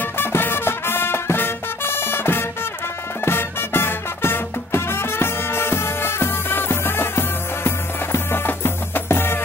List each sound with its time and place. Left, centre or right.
0.0 s music: left